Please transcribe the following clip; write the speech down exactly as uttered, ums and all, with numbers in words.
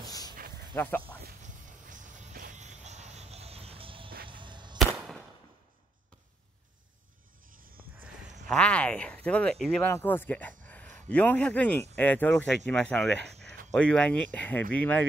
ラスト。はい。ということで、指花康介、よんひゃくにん、えー、登録者いきましたので、お祝いに、えー、Be My